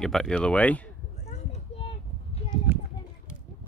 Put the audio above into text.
Get back the other way.